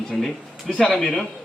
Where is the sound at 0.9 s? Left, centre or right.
Centre.